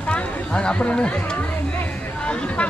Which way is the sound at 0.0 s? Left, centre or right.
Left.